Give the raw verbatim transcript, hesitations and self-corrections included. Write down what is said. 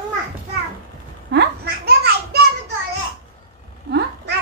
Hah? Hah?